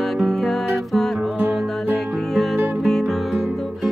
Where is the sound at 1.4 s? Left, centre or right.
Right.